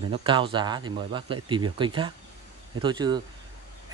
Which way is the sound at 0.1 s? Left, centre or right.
Centre.